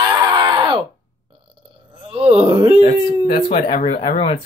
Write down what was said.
That's what everyone's.